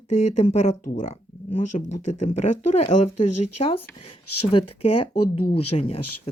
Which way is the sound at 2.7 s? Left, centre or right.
Left.